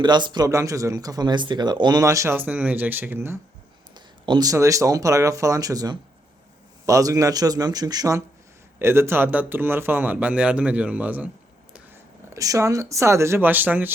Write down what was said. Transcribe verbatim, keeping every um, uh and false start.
Biraz problem çözüyorum kafama estiği kadar. Onun aşağısına inmeyecek şekilde. Onun dışında da işte on paragraf falan çözüyorum. Bazı günler çözmüyorum çünkü şu an evde tadilat durumları falan var. Ben de yardım ediyorum bazen. Şu an sadece başlangıç.